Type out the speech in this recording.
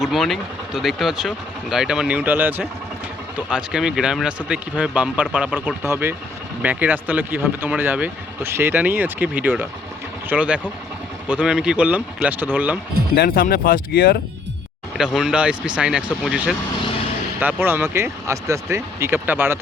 Good morning. তো দেখতে পাচ্ছ গাড়িটা আমার নিউট্রালে আছে। তো আজকে আমি গ্রামের রাস্তাতে কীভাবে বাম্পার পারাপার করতে হবে, ব্যাকের রাস্তালে কীভাবে তোমরা যাবে, তো সেইটা নিয়েই আজকে ভিডিওটা। চলো দেখো, প্রথমে আমি কী করলাম, ক্লাচটা ধরলাম, দেন সামনে ফার্স্ট গিয়ার, এটা হোন্ডা এসপি শাইন 125-এর। তারপর আমাকে আস্তে আস্তে পিক আপটা বাড়াতে।